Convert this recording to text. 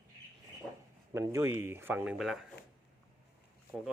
มันยุ่ยฝั่งหนึ่งไปละ คงต้อง